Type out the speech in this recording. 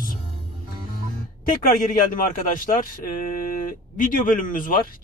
Tekrar geri geldim arkadaşlar. Video bölümümüz var.